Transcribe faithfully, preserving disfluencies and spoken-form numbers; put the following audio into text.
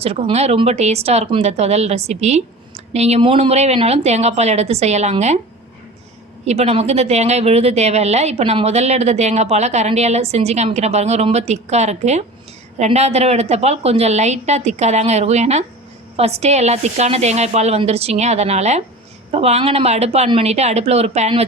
வச்சுருக்கோங்க. ரொம்ப டேஸ்ட்டாக இருக்கும் இந்த தொதல் ரெசிபி. நீங்கள் மூணு முறை வேணாலும் தேங்காய் பால் எடுத்து செய்யலாங்க. இப்போ நமக்கு இந்த தேங்காய் விழுது தேவையில்லை. இப்போ நான் முதல்ல எடுத்த தேங்காய் பாலை கரண்டியால் செஞ்சு காமிக்கிறேன் பாருங்கள், ரொம்ப திக்காக இருக்குது. ரெண்டாவது தடவை எடுத்த பால் கொஞ்சம் லைட்டாக திக்காக தாங்க இருக்கும். ஏன்னா ஃபஸ்ட்டே எல்லா திக்கான தேங்காய் பால் வந்துருச்சுங்க. அதனால் இப்போ வாங்க நம்ம அடுப்பு ஆன் பண்ணிவிட்டு அடுப்பில் ஒரு பேன்.